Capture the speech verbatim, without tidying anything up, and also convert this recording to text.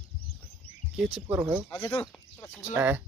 के चुप करो है? अच्छा तो। छह।